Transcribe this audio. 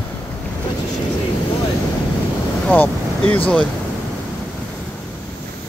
I bet you she's 8 foot. Oh, easily.